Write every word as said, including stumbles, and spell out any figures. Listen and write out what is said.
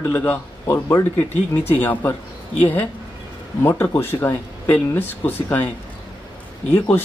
लगा और बर्ड के ठीक नीचे यहाँ पर यह है मोटर कोशिकाएं, पेलिनस कोशिकाएं। ये कोशिकाएं।